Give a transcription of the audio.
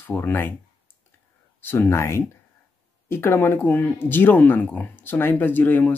4 9. So 9. ఇక్కడ మనకు 0 ఉందనుకో, సో 9 + 0 ఏమో.